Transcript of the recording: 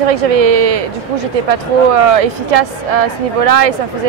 C'est vrai que du coup, j'étais pas trop efficace à ce niveau-là et ça me faisait